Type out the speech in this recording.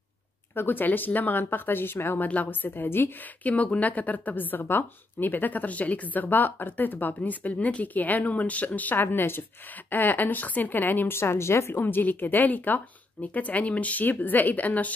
فقلت علاش لا ما غنبارطاجيش معاهم هاد la recette هادي. كما قلنا كترطب الزغبه، يعني بعدا كترجع لك الزغبه رطيطبه بالنسبة للبنات اللي كيعانوا من الشعر الناشف. أنا شخصيا كنعاني من الشعر الجاف، الام ديالي كذلك يعني كتعاني من الشيب، زائد ان.